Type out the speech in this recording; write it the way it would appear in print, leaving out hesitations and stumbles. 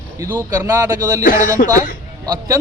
ಇದು ಕರ್ನಾಟಕದಲ್ಲಿ ನಡೆದಂಥ ಅತ್ಯಂತ.